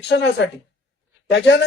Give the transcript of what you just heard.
शिक्षणासाठी. त्याच्यानंतर.